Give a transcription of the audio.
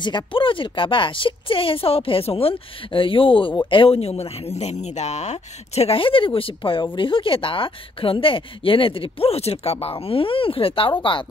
가지가 부러질까봐 식재해서 배송은 요 에오니움은 안 됩니다. 제가 해드리고 싶어요, 우리 흙에다. 그런데 얘네들이 부러질까봐. 그래, 따로 가.